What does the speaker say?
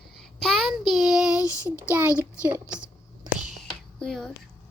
Pembiş. Hadi gel yatıyoruz. Uyuyor.